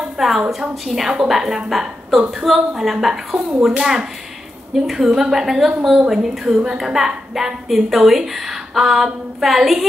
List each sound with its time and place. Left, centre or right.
0.5 s a woman's voice: centre
5.7 s a woman's voice: centre
6.0 s a woman's voice: centre